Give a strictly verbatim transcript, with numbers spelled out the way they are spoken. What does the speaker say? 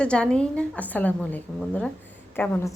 জানিই না। আসসালামু আলাইকুম বন্ধুরা, কেমন আছেন?